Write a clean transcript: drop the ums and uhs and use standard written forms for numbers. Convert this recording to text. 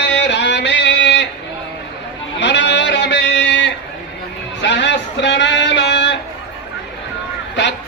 రామే మనోరమే సహస్రనామ.